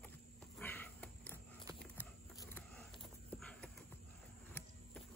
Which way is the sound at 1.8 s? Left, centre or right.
Centre.